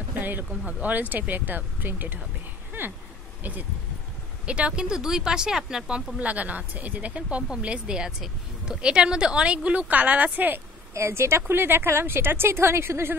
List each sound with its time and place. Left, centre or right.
0.2 s speech: right
0.5 s speech: right
2.8 s a sound: right
4.5 s speech: centre
11.0 s a woman's voice: right